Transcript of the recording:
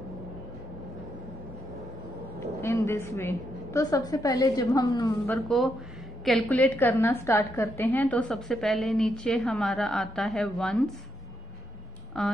In this way. तो सबसे पहले जब हम नंबर को कैलकुलेट करना स्टार्ट करते हैं तो सबसे पहले नीचे हमारा आता है वंस।